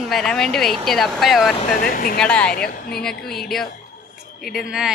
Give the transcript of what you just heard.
വരാൻ വേണ്ടി വെയിറ്റ് ചെയ്ത് അപ്പോഴാണ് ഓർത്തത് നിങ്ങളുടെ കാര്യം, നിങ്ങൾക്ക് വീഡിയോ ഇടുന്ന.